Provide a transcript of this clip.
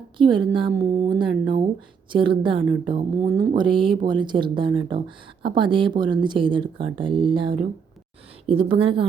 ബാക്കി വരുന്ന ആ മൂന്നെണ്ണവും ചെറുതാണ് കേട്ടോ. മൂന്നും ഒരേപോലെ ചെറുതാണ് കേട്ടോ. അപ്പോൾ അതേപോലെ ഒന്ന് ചെയ്തെടുക്കാം കേട്ടോ എല്ലാവരും. ഇതിപ്പോൾ ഇങ്ങനെ.